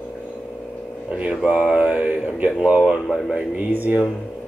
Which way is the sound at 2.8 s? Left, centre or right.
Centre.